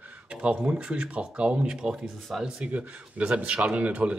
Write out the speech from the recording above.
Ich brauche Mundgefühl, ich brauche Gaumen, ich brauche dieses Salzige und deshalb ist Chardonnay eine tolle